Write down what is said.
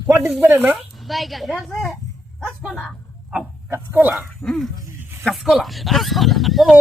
What is banana? এটা আছে কাঁচকলা। কাঁচকলা। কাঁচকলা। কাঁচকলা। ও।